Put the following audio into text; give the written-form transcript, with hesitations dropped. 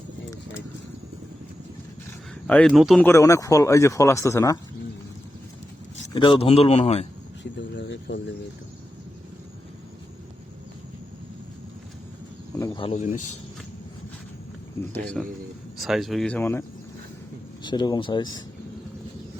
আর এই নতুন করে অনেক ফল, এই যে ফল আসতেছে না, এটা তো ধুন্দুল মনে হয়। সিদ্ধ হলে ফল দেবে তো। অনেক ভালো জিনিস, দেখছেন সাইজ হয়ে গেছে, মানে সেরকম সাইজ।